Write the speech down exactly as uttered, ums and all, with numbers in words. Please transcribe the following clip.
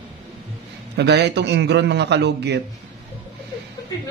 Kagaya itong ingrown mga kalugit.